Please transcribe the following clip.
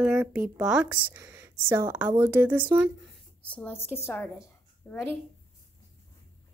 Beatbox. So I will do this one. So let's get started. You ready?